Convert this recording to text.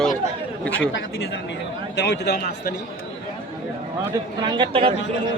কিছু। টাকা 3000 নিয়ে দাও, ওইটা দাও, মাছটা নিয়ে। টাকা।